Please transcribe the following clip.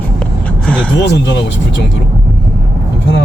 진짜 누워서 운전하고 싶을 정도로 편한.